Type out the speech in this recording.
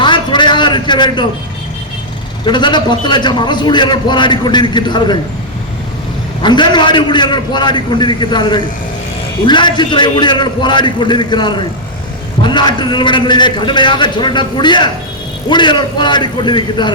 யார் துணையாக இருக்க வேண்டும்? கிட்டத்தட்ட 10 லட்சம் அரசு ஊழியர்கள் போராடி கொண்டிருக்கின்றார்கள். அங்கன்வாடி ஊழியர்கள் போராடி கொண்டிருக்கின்றார்கள். உள்ளாட்சித்துறை ஊழியர்கள் போராடி கொண்டிருக்கிறார்கள். பன்னாட்டு நிறுவனங்களிலே கடுமையாக சுரண்டக்கூடிய ஊழியர்கள் போராடி கொண்டிருக்கின்றார்கள்.